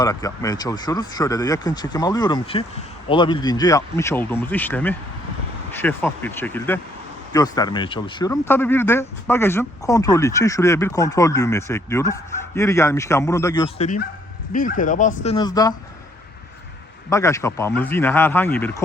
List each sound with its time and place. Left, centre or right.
0.0 s speech: centre
17.1 s speech: centre